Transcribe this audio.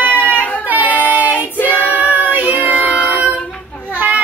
Birthday to you.